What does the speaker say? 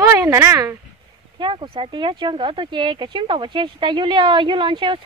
Ôi, ntawd na. Thiab kuv xav tias yog tsis yog nkawd ob tug ces kav tsij ntaus pov tseg tsis tas yug li os, yug los ntshe.